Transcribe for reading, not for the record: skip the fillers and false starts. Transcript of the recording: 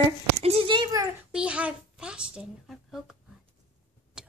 And today we have Fashion, our Pokemon.